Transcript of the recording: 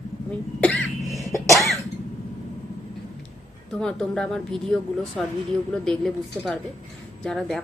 আমি তোমরা আমার ভিডিওগুলো, শর্ট ভিডিওগুলো দেখলে বুঝতে পারবে। যারা দেখো।